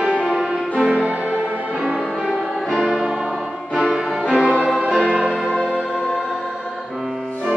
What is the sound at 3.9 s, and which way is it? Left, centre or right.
Music, centre.